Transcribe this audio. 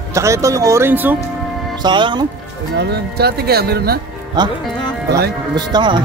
Tsaka ito yung orange, oh. Sayang, no? Sa atin kaya meron na? Ha? Wala. Ubos na nga.